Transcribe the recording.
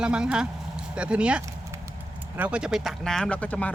แล้วมั้งฮะ แต่ทีเนี้ย เราก็จะไปตักน้ำเราก็จะมา